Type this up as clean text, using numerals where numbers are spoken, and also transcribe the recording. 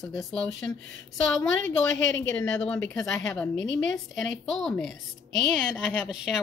Of this lotion. So I wanted to go ahead and get another one because I have a mini mist and a full mist, and I have a shower.